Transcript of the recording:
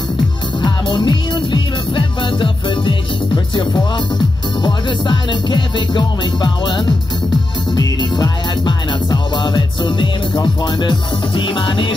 Harmonie und Liebe, Fremdwörter für dich. Möchtest dir vor, wolltest einen Käfig um mich bauen, mir die Freiheit meiner Zauberwelt zu nehmen. Komm, Freunde, die Manege.